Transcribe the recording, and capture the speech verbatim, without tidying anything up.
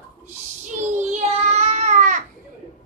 Shia.